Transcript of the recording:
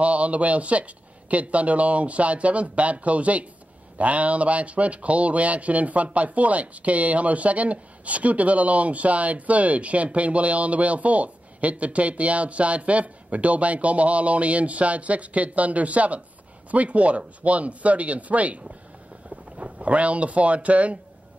On the rail sixth. Kid Thunder alongside seventh. Babco's eighth. Down the backstretch, Cold Reaction in front by 4 lengths. K.A. Hummer second. Scoot DeVille alongside third. Champagne Willie on the rail fourth. Hit the Tape the outside fifth. Rideau Bank Omaha Loney inside sixth. Kid Thunder seventh. 3 quarters, 1:30 and 3. Around the far turn.